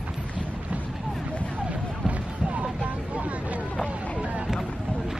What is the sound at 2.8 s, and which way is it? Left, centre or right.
Vehicle, right.